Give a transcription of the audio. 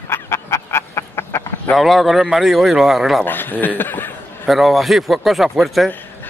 Yo hablaba con el marido y lo arreglaba. Pero así fue, cosas fuertes.